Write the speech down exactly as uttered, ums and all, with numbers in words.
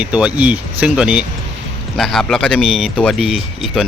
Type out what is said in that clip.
ตัว E ซึ่งตัวนี้ นะครับ แล้วก็จะมีตัว D อีกตัว